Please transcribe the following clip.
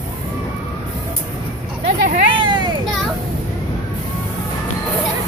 Does it hurt? No.